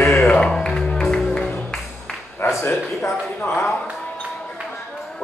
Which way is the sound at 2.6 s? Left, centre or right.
Left.